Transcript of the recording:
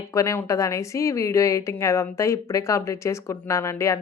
ఎక్కువనే ఉంటదనేసి video editing అదంతా ఇప్పుడే కంప్లీట్ చేసుకుంటున్నానండి.